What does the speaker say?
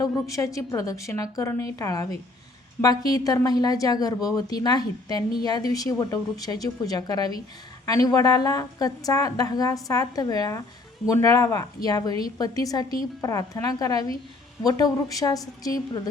वटवृक्षाची प्रदक्षिणा करणे टाळावे. बाकी इतर महिला ज्या गर्भवती नाहीत त्यांनी या दिवशी वटवृक्षाची पूजा करावी आणि वडाला कच्चा धागा 7 वेळा गुंडाळावा. यावेळी पतीसाठी प्रार्थना करावी. वटवृक्षाची.